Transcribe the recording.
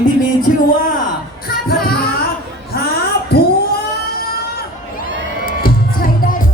ที่มีชื่อว่าคาถาหาผัว ใช้ได้